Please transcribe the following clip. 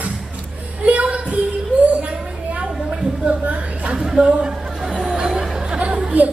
เลี้ยวสักทีดิลูก ยังไม่เลี้ยวยังไม่ถึงเกือบมาอีก30 โล แล้วมึงเหยียบ